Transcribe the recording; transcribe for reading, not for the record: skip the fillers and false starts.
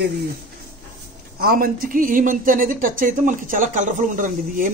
ఇది ఆ మంతికి ఈ మంత్ అనేది టచ్ అయితే మనకి చాలా కలర్ఫుల్ ఉంటుందండి. ఇది ఏ